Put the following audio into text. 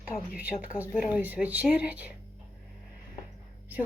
Так, дівчатка, збираюсь вечерять.